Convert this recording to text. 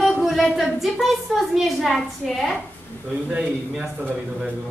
W ogóle to gdzie Państwo zmierzacie? Do Judei, miasta Dawidowego.